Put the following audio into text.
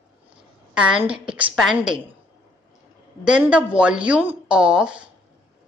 and expanding, then the volume of